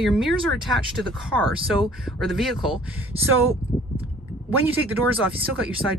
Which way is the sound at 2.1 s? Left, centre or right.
Centre.